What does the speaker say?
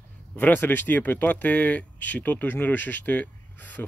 Vrea să le știe pe toate și totuși nu reușește să